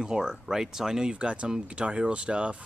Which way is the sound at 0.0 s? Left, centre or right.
Centre.